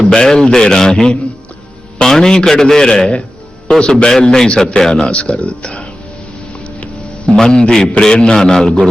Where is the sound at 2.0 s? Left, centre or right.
Centre.